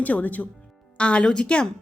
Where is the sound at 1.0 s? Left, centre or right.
Left.